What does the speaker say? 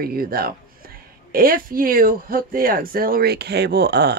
You though. If you hook the auxiliary cable up